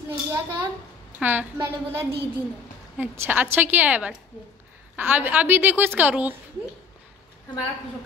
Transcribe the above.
ने किया था। हाँ। मैंने बोला दीदी ने। अच्छा, अच्छा किया है बाल। अभी देखो इसका रूप। हमारा।